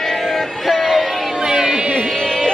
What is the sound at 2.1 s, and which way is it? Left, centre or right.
Music, left.